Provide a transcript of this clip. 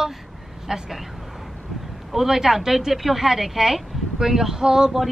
Let's go. All the way down. Don't dip your head, okay? Bring your whole body.